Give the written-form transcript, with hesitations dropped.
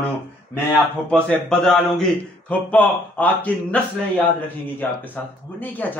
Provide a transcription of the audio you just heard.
मैं आप फुप्पो से बदला लूंगी। फुप्पो आपकी नस्लें याद रखेंगी कि आपके साथ होने क्या।